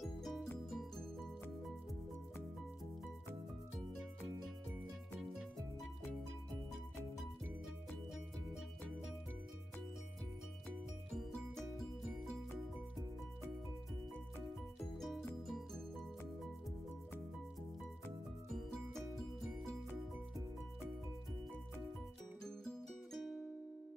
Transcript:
(no speech)